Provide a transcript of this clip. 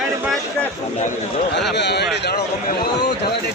સામે આગળ જો.